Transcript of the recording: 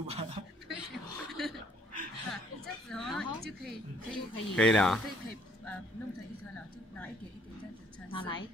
啊，这样子哦，就可以。可以了。可以弄成一团了，就拿一点一点这样子尝试。拿来。